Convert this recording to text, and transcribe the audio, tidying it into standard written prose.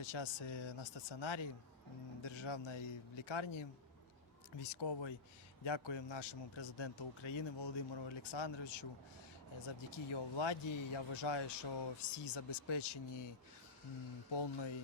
Зараз на стаціонарі державної лікарні військової. Дякуємо нашому президенту України Володимиру Олександровичу. Завдяки його владі я вважаю, що всі забезпечені повною.